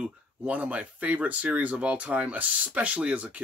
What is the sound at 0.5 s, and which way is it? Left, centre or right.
Speech, right.